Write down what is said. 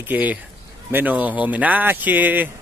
Que menos homenaje.